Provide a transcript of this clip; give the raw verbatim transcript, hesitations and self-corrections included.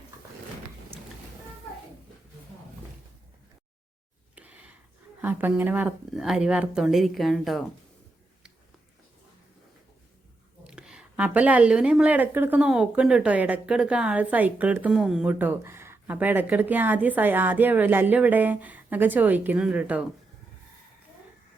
അപ്പം ഇങ്ങനെ വറ അരി വറുത്തോണ്ടിരിക്കുകയാണ് കേട്ടോ. അപ്പം ലല്ലുവിനെ നമ്മൾ ഇടയ്ക്കിടയ്ക്ക് നോക്കുന്നുണ്ട് കേട്ടോ. ഇടയ്ക്കിടയ്ക്ക് ആൾ സൈക്കിൾ എടുത്ത് മുങ്ങും കേട്ടോ. അപ്പം ഇടയ്ക്കിടയ്ക്ക് ആദ്യം ആദ്യം ലല്ലു എവിടെ എന്നൊക്കെ ചോദിക്കുന്നുണ്ട് കേട്ടോ.